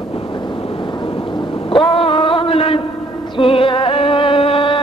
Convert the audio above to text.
قالت يا.